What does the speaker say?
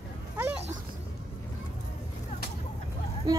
Ali.